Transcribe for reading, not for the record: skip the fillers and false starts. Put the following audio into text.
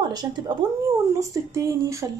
علشان تبقى بني، والنص التاني خليه.